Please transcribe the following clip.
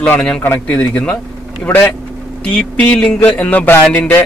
ഞാൻ കണക്ട് ചെയ്തിരിക്കുന്നത്. ഇവിടെ TP-Link എന്ന ബ്രാൻഡിന്റെ